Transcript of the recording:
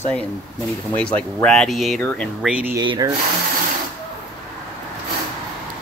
Say it in many different ways, like radiator and radiator.